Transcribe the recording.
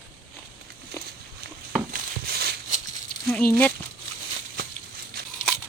Ang init.